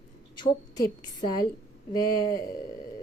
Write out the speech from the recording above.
Çok tepkisel ve